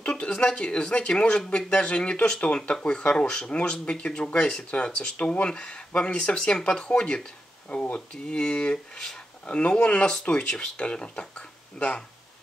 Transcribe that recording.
Тут, знаете, может быть даже не то, что он такой хороший, может быть и другая ситуация, что он вам не совсем подходит, вот, но он настойчив, скажем так, да.